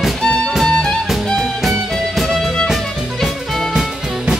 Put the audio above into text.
(no speech)